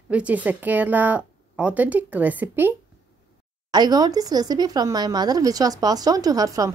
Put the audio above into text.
which is a Kerala authentic recipe. I got this recipe from my mother, which was passed on to her from